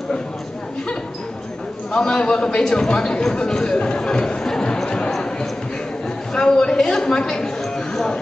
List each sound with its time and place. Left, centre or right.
1.9 s a man's voice: centre
4.8 s a sound: centre
6.3 s speech: centre